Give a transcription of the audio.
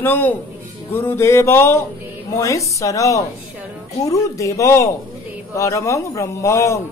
গুরুদেব মহেশ্বর, গুরুদেব পরমং ব্রহ্মং।